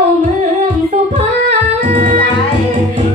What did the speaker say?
เมืองสุพรรณ